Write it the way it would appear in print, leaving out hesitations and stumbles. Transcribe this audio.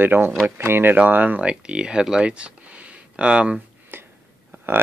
They don't look painted on like the headlights.